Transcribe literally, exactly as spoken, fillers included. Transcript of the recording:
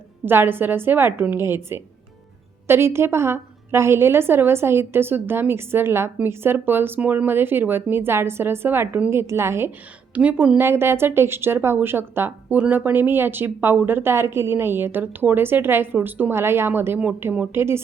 जाडसर असे वाटून घ्यायचे. तर इथे पहा, राहिलेलं सर्व साहित्यसुद्धा मिक्सरला मिक्सर पल्स मोडमध्ये फिरवत मी जाडसर असं वाटून घेतलं आहे. तुम्ही पुन्हा एकदा याचं टेक्स्चर पाहू शकता. पूर्णपणे मी याची पावडर तयार केली नाही आहे, तर थोडेसे ड्रायफ्रूट्स तुम्हाला यामध्ये मोठे मोठे दिसत.